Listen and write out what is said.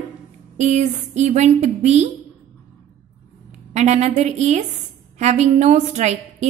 Is event B and another is having no stripe.